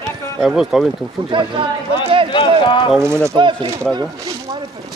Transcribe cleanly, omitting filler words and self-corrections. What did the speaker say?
Ai văzut, au venit în frunte. La un moment dat au vrut să le tragă.